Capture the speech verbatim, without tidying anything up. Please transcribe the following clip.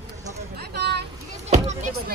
Bye bye. You guys gonna come next week.